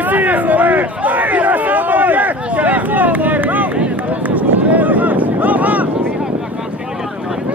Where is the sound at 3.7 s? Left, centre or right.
Right.